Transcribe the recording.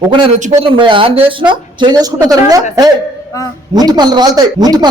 ఒక నేను రెచ్చిపోతున్నా, ఆన్ చేస్తున్నా, చేంజ్ చేసుకుంటా తరుణ్. మూతి పనులు రాలుతాయి, మూతి.